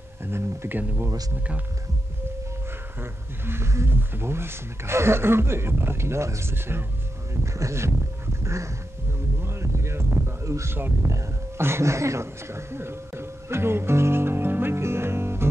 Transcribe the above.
And then began The Walrus and the Carpenter. The Walrus and the Carpenter. Nuts myself. I mean, why did you go like, who's sorry now? That kind of stuff. You know, big orchestra, make a name.